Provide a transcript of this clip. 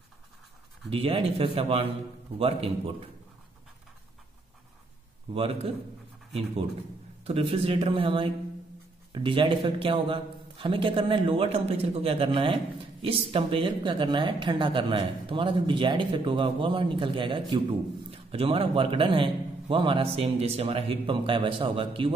Desired effect upon work input, work input. तो refrigerator में हमारे डिजायर्ड इफेक्ट क्या होगा, हमें क्या करना है, लोअर टेम्परेचर को क्या करना है, इस टेम्परेचर को क्या करना है, ठंडा करना है। तो हमारा जो डिजायर्ड इफेक्ट होगा वो हमारा निकल के आएगा Q2, और जो हमारा वर्क डन है वो हमारा सेम जैसे हमारा हीट पंप का है वैसा होगा, Q1।